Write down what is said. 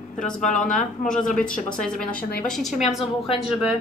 Rozwalone. Może zrobię trzy, bo sobie zrobię na śniadanie. Właśnie dzisiaj miałam znowu chęć, żeby